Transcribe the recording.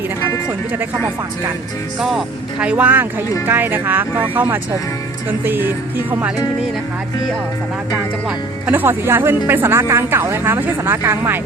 นะคะ ทุกคนก็จะได้เข้ามาฟังกัน ก็ใครว่างใครอยู่ใกล้นะคะ ก็เข้ามาชมดนตรีที่เขามาเล่นที่นี่นะคะ ที่ศาลากลางจังหวัดพระนครศรีอยุธยาเป็นศาลากลางเก่านะคะไม่ใช่ศาลากลางใหม่